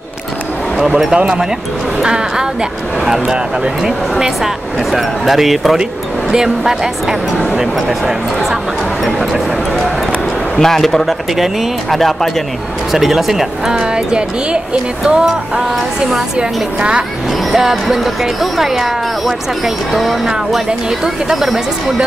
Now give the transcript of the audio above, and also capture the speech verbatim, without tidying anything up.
Kalau boleh tahu namanya? Uh, Alda. Alda. Kalau yang ini? Nesa. Nesa. Dari Prodi? D empat S M. D empat S M. Sama. D empat S M. Nah, di produk ketiga ini ada apa aja nih? Bisa dijelasin nggak? Uh, jadi ini tuh uh, simulasi U N B K. Uh, bentuknya itu kayak website kayak gitu. Nah, wadahnya itu kita berbasis Moodle.